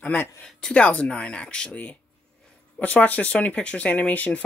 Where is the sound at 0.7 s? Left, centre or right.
Left.